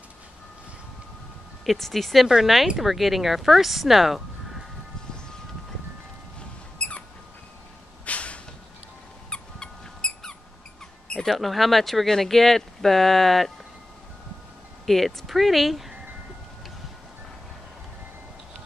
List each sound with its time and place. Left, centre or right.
1.7 s speech: centre
6.8 s rodents: left
8.0 s a sound: left
9.3 s squeak: centre
11.2 s speech: centre
14.9 s speech: centre